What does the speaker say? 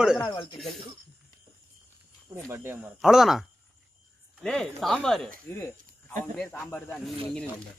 அவ்வளவுதானா? லே சாம்பார் இரு, அவன் பேர் சாம்பார் தான். நீ இங்க.